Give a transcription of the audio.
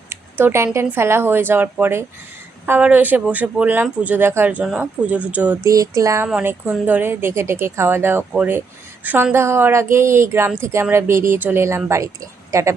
তো tan tan ফেলা হয়ে যাওয়ার পরে আবারও এসে বসে পড়লাম পুজো দেখার জন্য। পুজো টুজো দেখলাম অনেকক্ষণ ধরে, দেখে টেকে খাওয়া দাওয়া করে সন্ধ্যা হওয়ার আগেই এই গ্রাম থেকে আমরা বেরিয়ে চলে এলাম বাড়িতে। টাটা।